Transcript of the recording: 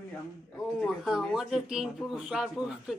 ও, আমাদের তিন পুরুষ চার পুরুষ।